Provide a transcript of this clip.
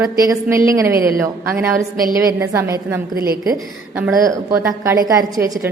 പ്രത്യേക സ്മെല്ലിങ്ങനെ വരുമല്ലോ. അങ്ങനെ ആ ഒരു സ്മെല്ല് വരുന്ന സമയത്ത് നമുക്കിതിലേക്ക് നമ്മൾ ഇപ്പോൾ തക്കാളിയൊക്കെ അരച്ച് വെച്ചിട്ടുണ്ട്.